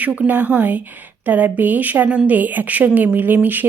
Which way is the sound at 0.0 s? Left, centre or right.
Right.